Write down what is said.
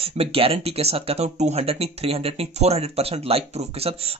मैं गारंटी के साथ कहता हूँ 200 नहीं, 300 नहीं, 400% लाइव प्रूफ के साथ।